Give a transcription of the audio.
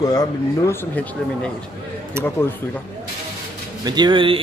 Gøre med noget som helst laminat. Det var gået i stykker. Men det er jo.